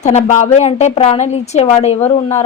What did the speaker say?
తన బాబాయ్ అంటే ప్రాణాలు ఇచ్చేవాడు ఎవరు ఉన్నారు?